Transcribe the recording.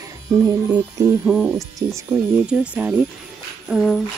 मैं लेती हूँ उस चीज़ को। ये जो साड़ी।